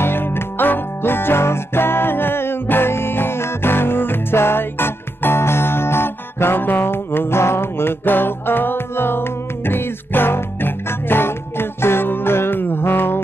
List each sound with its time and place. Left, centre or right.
0.0 s music: left